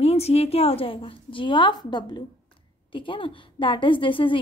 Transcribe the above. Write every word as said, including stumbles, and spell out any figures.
Means ये क्या हो जाएगा? जी ऑफ डब्ल्यू, ठीक है ना? That is, this is.